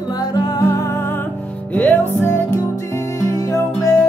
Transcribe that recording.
Eu sei que um dia o meu